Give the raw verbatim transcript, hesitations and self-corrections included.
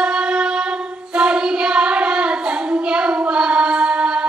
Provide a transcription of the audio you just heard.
ಕರಿಬ್ಯಾಡ ತಂಗ್ಯವ್ವ.